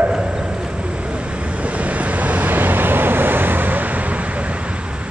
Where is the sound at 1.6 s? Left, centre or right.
Right.